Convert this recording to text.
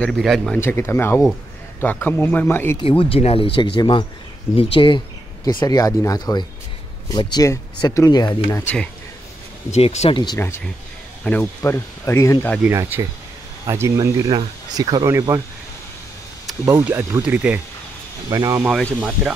બિરાજમાન છે કે તમે આવો તો આખા મુંબઈમાં એક એવું જ જિનાલય છે કે જેમાં નીચે કેસરી આદિનાથ હોય, વચ્ચે શત્રુંજય આદિનાથ છે જે 61 ઇંચના છે અને ઉપર અરિહંત આદિનાથ છે. આ જીન મંદિરના શિખરોને પણ બહુ જ અદ્ભુત રીતે બનાવવામાં આવે છે. માત્ર.